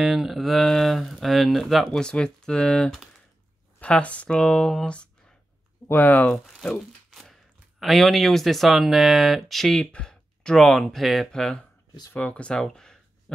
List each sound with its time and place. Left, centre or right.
0.0 s speech: centre; by 6.3 s left
6.3 s crumpling: centre
7.8 s speech: centre
12.1 s speech: centre